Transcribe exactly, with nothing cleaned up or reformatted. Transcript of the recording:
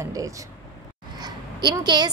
In case.